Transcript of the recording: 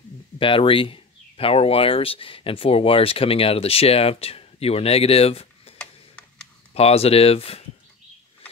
battery power wires and four wires coming out of the shaft. Your negative, positive,